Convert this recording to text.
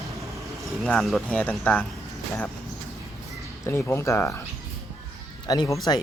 ทีมงานรถแห่ต่างๆนะครับ ตัวนี้ผมก็ อันนี้ผมใส่